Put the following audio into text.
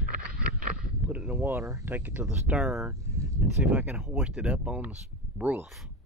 Put it in the water, take it to the stern, and see if I can hoist it up on the roof.